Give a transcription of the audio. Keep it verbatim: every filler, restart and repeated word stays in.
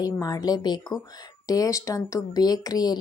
ಮಾಡಲೇಬೇಕು. ಟೇಸ್ಟ್ ಅಂತೂ ಬೇಕ್ರಿಯಲ್ಲಿ.